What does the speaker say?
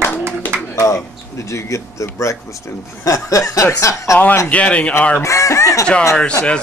Did you get the breakfast in? That's all I'm getting are jars as.